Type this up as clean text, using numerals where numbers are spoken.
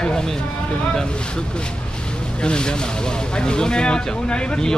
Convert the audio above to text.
去后面跟人家拿好不好？你不用跟我讲，你有。